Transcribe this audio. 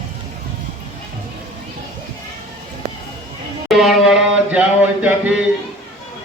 વાળા જ્યાં હોય ત્યાંથી.